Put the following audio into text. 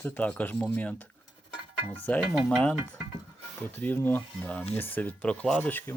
Це також момент. Оцей момент потрібно, да, місце від прокладочки.